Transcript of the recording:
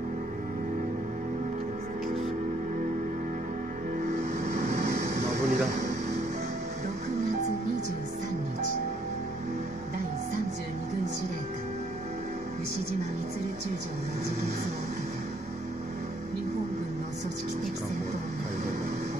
摩文仁だ。 6月23日、第32軍司令官牛島満中将の自決を受けて、日本軍の組織的戦闘が。